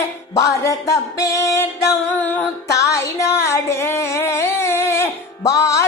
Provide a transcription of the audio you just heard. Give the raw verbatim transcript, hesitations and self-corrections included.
பாரதமே நம் தாய்நாடு.